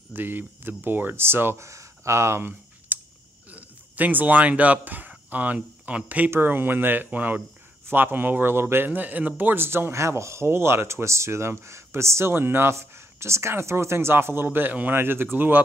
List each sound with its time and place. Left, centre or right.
0.1 s speech: right
2.9 s clicking: right
3.4 s speech: right
6.3 s a man's voice: right